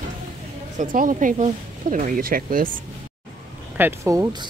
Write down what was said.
So toilet paper, put it on your checklist. Pet foods.